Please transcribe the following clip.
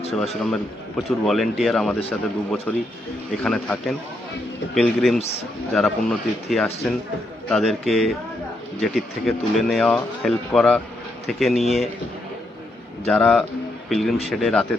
সেবাশ্রমের প্রচুর ভলেন্টিয়ার আমাদের সাথে 2 বছরই এখানে থাকেন। পিলগ্রিমস যারা পুণ্যতীর্থী আসছেন তাদেরকে জেটির থেকে তুলে নেওয়া, হেল্প করা থেকে নিয়ে যারা পিলগ্রিম শেডে রাতে